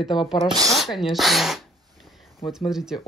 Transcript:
Этого порошка, конечно. Вот, смотрите,